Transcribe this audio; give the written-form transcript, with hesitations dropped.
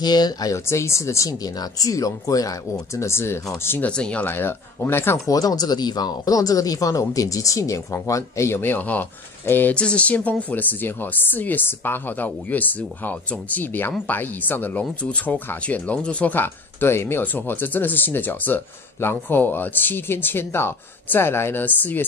天，哎呦，这一次的庆典啊，巨龙归来，哇，真的是哈，新的阵营要来了。我们来看活动这个地方哦，活动这个地方呢，我们点击庆典狂欢，哎，有没有哈？哎，这是先锋符的时间哈，4月18号到5月15号，总计200以上的龙族抽卡券，龙族抽卡，对，没有错哈，这真的是新的角色。然后7天签到，再来呢，4月。